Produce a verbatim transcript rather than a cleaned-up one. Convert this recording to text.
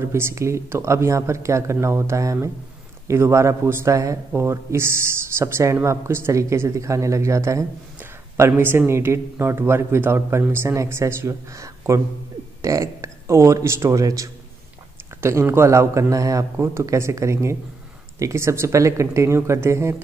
Basically. तो अब यहाँ पर क्या करना होता है हमें, ये दोबारा पूछता है और इस सबसे एंड में आपको इस तरीके से दिखाने लग जाता है, permission needed, not work without permission, access your contact और स्टोरेज। तो इनको अलाउ करना है आपको। तो कैसे करेंगे, देखिए सबसे पहले कंटिन्यू करते हैं।